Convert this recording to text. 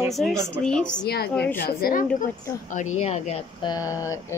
Sleeves ये आ गया trouser दुपट्टा और ये आ गया आपका।